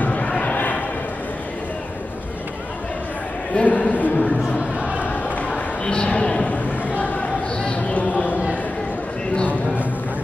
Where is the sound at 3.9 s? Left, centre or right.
Left.